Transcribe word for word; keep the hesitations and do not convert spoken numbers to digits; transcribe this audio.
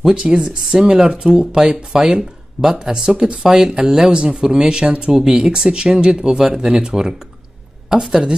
which is similar to pipe file, but a socket file allows information to be exchanged over the network. After this.